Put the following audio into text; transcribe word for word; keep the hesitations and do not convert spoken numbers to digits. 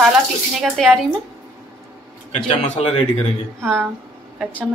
मसाला पीसने का तैयारी में। कच्चा मसाला रेडी करेंगे। हाँ, कच्चा।